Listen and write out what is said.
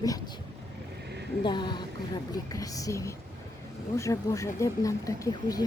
Да, кораблі красиві. Боже, Боже, де б нам таких узяти?